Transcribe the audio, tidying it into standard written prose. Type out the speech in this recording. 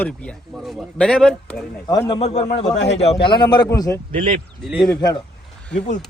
રૂપિયા. બરોબર. બરાબર. હવે નંબર પ્રમાણે બધા હેડ આવો. પહેલા નંબર કોણ છે? દિલીપ. દિલીપ. હેડો વિપુલ.